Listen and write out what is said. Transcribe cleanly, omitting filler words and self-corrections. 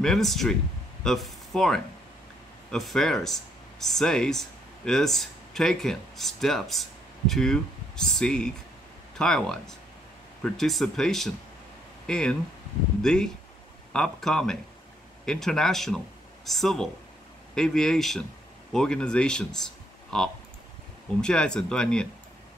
Ministry of Foreign Affairs says it's taking steps to seek Taiwan's participation in the upcoming International Civil Aviation Organizations。好，我们现在整段念。